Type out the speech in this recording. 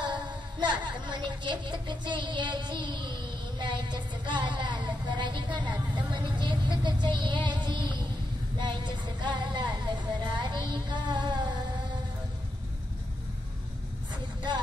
ना तो मने चेतक चाहिए जी, ना चस्का लाल फरारी का। ना तो मने चेतक चाहिए जी, ना चस्का लाल फरारी का। सीधा।